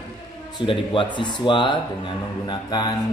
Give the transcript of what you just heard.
Sudah dibuat siswa dengan menggunakan